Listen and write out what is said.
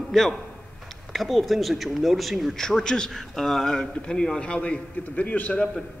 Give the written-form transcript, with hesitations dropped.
Now, a couple of things that you'll notice in your churches, depending on how they get the video set up, but